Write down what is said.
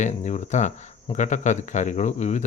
ನಿವೃತ್ತ ಘಟಕಾಧಿಕಾರಿಗಳು, ವಿವಿಧ.